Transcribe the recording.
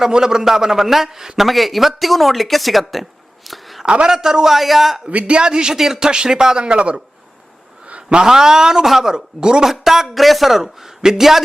ಮೂಲ ಬೃಂದಾವನವನ್ನ ನಮಗೆ ಇವತ್ತಿಗೂ ನೋಡಲಿಕ್ಕೆ ಸಿಗತ್ತೆ. ಅವರ ತರುವಾಯ ವಿದ್ಯಾಧೀಶ ತೀರ್ಥ ಶ್ರೀಪಾದಂಗಳವರು, ಮಹಾನುಭಾವರು, ಗುರುಭಕ್ತಾಗ್ರೇಸರರು.